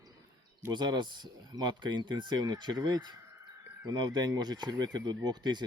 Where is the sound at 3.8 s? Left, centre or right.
Right.